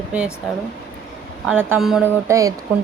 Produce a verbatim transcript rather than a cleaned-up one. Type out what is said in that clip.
చేస్తాడు. వాళ్ళ తమ్ముడు కూడా ఎత్తుకుంటాడు.